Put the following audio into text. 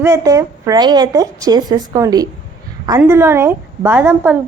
ఇవైతే ఫ్రై అయితే చేసేసుకోండి. అందులోనే బాదం పలు.